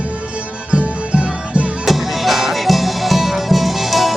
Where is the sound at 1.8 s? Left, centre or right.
Centre.